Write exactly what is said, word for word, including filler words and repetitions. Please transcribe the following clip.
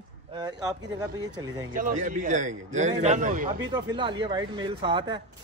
अ, आपकी जगह पे ये चले जाएंगे। ये अभी जाएंगे। अभी तो फिलहाल ये वाइट मेल साथ है।